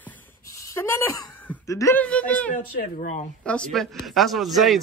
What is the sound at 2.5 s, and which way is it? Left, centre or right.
Speech, left.